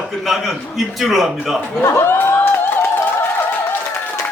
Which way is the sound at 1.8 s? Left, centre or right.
Left.